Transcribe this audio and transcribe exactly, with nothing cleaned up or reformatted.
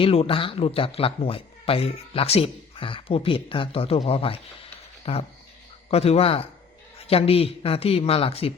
นี้หลุดนะฮะหลุดจากหลักหน่วยไปหลักสิบอ่าพูดผิดนะต่อโทษขออภัย นะครับ ก็ถือว่า ยังดีนะที่มาหลักสิบ